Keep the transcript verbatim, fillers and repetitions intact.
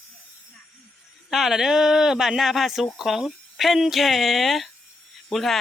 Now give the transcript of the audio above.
ลาละเด้อบ้านหน้าผ้าสุกของเพ่นแข บุญค่ะ